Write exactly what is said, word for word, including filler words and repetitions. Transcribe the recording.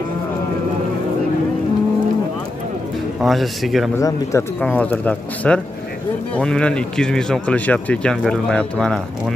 Mana shu sigirimiz ham bitta tuqqan, hozirda qisir. o'n million ikki yuz ming so'm qilishyapti ekan, berilmayapti mana.